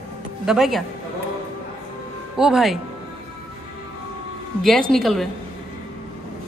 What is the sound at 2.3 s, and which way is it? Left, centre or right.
Speech, centre.